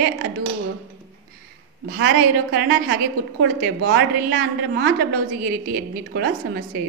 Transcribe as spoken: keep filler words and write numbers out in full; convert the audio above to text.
ಅದು ಭಾರ ಇರೋ ಕಾರಣ ಹಾಗೆ ಕುತ್ಕೊಳ್ಳುತ್ತೆ. ಬಾರ್ಡ್ರ್ ಇಲ್ಲ ಅಂದರೆ ಮಾತ್ರ ಬ್ಲೌಸಿಗೆ ಈ ರೀತಿ ಎದ್ದು ನಿಂತ್ಕೊಳ್ಳೋ ಸಮಸ್ಯೆ.